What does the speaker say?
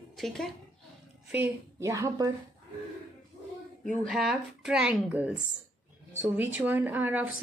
ठीक है, फिर यहाँ पर you have triangles. So which one are of